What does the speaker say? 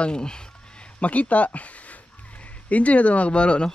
Makita. Enjoy na to mga kabaro, no?